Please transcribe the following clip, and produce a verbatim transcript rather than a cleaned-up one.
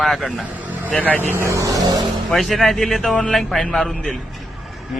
माझ्याकडनं बेकायदेशीर. पैसे नाही दिले तर ऑनलाईन फाईन मारून दिले.